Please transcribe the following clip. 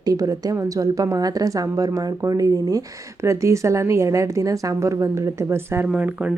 ಬರುತ್ತೆ. ಒಂದು ಸ್ವಲ್ಪ ಮಾತ್ರ ಸಾಂಬಾರು ಮಾಡ್ಕೊಂಡಿದ್ದೀನಿ. ಪ್ರತಿ ಸಲನೂ ಎರಡೆರಡು ದಿನ ಸಾಂಬಾರು ಬಂದುಬಿಡುತ್ತೆ ಬಸ್ಸಾರು ಮಾಡಿಕೊಂಡ್ರೆ.